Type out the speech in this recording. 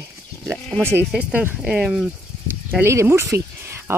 ¿Cómo se dice esto? La ley de Murphy.